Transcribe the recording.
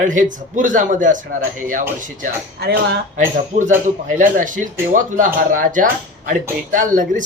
हे झपूर्झामध्ये असणार आहे या वर्षीच्या. अरे वा. आणि झपूर्झा तू पाहायला जाशील तेव्हा तुला हा राजा आणि बेताल नगरी.